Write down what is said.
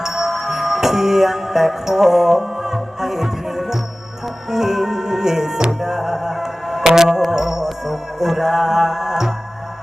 เพียงแต่ขอ ให้เธอรักภักดี สุดา ก็ สุขอุรา